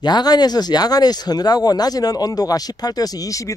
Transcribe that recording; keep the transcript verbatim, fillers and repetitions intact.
야간에서, 야간에 서늘하고 낮에는 온도가 십팔 도에서 이십이